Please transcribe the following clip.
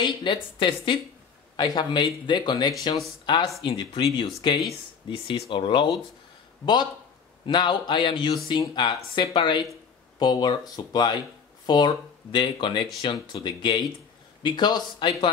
Let's test it. I have made the connections as in the previous case. This is our load, but now I am using a separate power supply for the connection to the gate because I plan